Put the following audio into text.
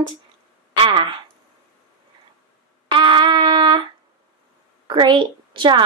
Ah. Ah. Great job.